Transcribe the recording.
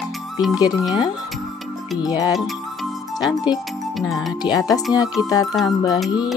pinggirnya biar cantik. Nah, di atasnya kita tambahi.